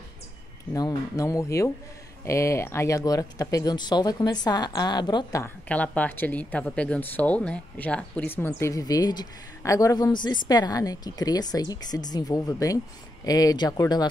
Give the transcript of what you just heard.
Não morreu. Aí agora que tá pegando sol vai começar a brotar. Aquela parte ali tava pegando sol, né? Já, por isso manteve verde. Agora vamos esperar, né? Que cresça aí, que se desenvolva bem. De acordo ela.